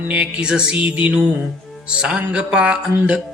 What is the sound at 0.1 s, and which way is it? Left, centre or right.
Mantra, right.